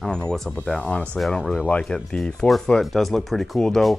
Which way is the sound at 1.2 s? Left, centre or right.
Centre.